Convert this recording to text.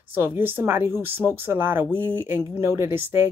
So if you're somebody who smokes a lot of weed and you know that it's